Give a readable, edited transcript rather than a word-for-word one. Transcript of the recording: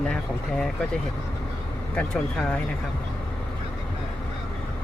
นะของแท้ก็จะเห็น กันชนท้ายนะครับ